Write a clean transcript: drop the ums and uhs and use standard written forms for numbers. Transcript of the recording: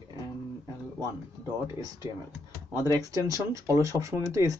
HTML1.html। আমাদের extension always সবসময় কিন্তু।